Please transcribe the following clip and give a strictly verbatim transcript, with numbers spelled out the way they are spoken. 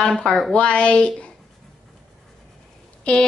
Bottom part white.